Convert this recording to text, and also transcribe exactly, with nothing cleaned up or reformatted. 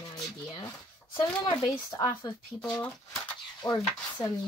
No idea. Some of them are based off of people or some.